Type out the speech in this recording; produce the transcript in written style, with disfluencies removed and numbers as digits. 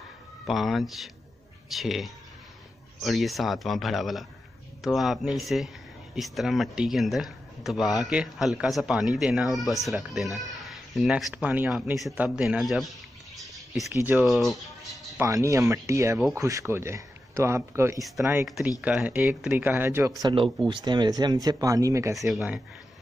5, 6 और ये 7वां भरा वाला। तो आपने इसे इस तरह मिट्टी के अंदर दबा के हल्का सा पानी देना और बस रख देना। नेक्स्ट पानी आपने इसे तब देना जब इसकी जो पानी या मिट्टी है वो खुश्क हो जाए। तो आपका इस तरह एक तरीका है जो अक्सर लोग पूछते हैं मेरे से, हम इसे पानी में कैसे उगाएं।